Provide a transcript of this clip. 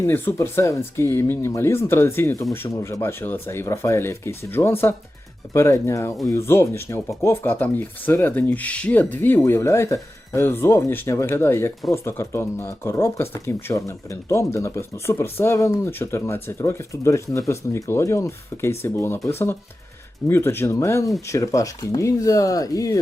Суперсевенський мінімалізм, традиційний, тому що ми вже бачили це і в Рафаелі, і в Кейсі Джонса. Передня і зовнішня упаковка, а там їх всередині ще дві, уявляєте? Зовнішня виглядає як просто картонна коробка з таким чорним принтом, де написано Super 7, 14 років. Тут, до речі, не написано Nickelodeon, в кейсі було написано. Mutagen Man, Черепашки Ніндзя і